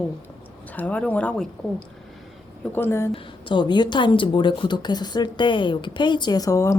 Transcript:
잘 활용을 하고 있고, 이거는 저 미유타임즈 몰에 구독해서 쓸 때 여기 페이지에서.